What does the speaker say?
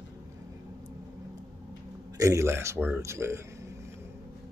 Any last words, man?